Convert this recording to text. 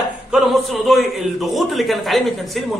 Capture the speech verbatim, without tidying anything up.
كالوم هودسون اودوي الضغوط اللي كانت عليه من تمثيل.